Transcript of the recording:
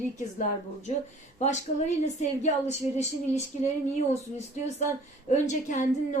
İkizler Burcu. Başkalarıyla sevgi alışverişin, ilişkilerin iyi olsun istiyorsan önce kendinle.